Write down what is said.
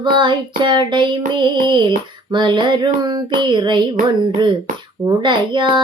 வாய்ச்சடை மேல் மலரும் பிறை ஒன்று உடையா.